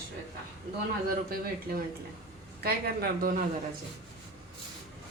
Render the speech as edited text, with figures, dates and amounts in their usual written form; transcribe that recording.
श्वेता, 2000 रुपये भेटले म्हटले, काय करणार 2000चे?